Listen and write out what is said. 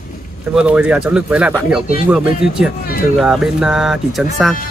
Thế vừa rồi thì cháu Lực với lại bạn Hiểu cũng vừa mới di chuyển từ bên thị trấn sang.